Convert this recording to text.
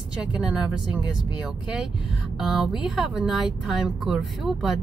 Checking and everything is be okay. We have a nighttime curfew, but